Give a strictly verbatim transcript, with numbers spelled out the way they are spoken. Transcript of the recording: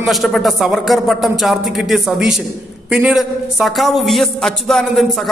നഷ്ടപ്പെട്ട സവർക്കർ പട്ടം ചാർത്തിക്കിട്ടിയ സതീശൻ പിന്നീട് സഖാവ് വി എസ് അച്യുതാനന്ദൻ.